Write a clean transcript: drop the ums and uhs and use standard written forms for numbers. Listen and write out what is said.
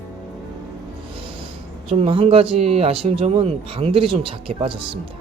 좀 한 가지 아쉬운 점은 방들이 좀 작게 빠졌습니다.